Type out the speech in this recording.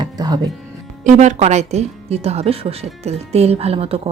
রাখতে হবে। এবার কড়াইতে দিতে হবে সর্ষের তেল। তেল ভালো মতো।